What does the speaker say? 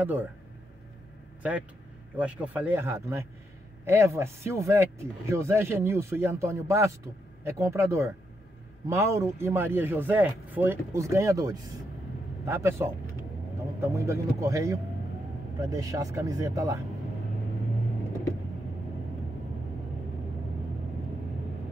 Certo? Eu acho que eu falei errado, né? Eva, Silvete, José Genilson e Antônio Basto é comprador. Mauro e Maria José foi os ganhadores. Tá, pessoal? Então estamos indo ali no correio para deixar as camisetas lá.